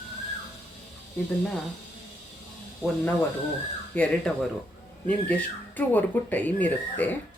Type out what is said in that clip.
ಇದನ್ನು 1 ಅವರು, 2 ಅವರು, ನಿಮ್ಗೆ ಎಷ್ಟರವರೆಗೂ ಟೈಮ್ ಇರುತ್ತೆ.